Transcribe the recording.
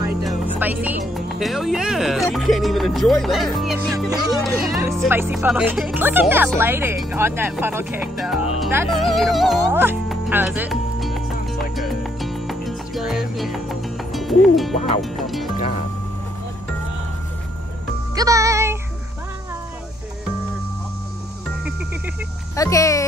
Spicy? Hell yeah! You can't even enjoy that. Spicy funnel cake. Look at that lighting on that funnel cake though. That's beautiful. How is it? That sounds like a Instagram. Ooh, wow. Oh my God. Goodbye. Bye. Okay.